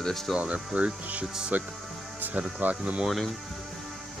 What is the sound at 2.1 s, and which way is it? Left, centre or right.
Music, right.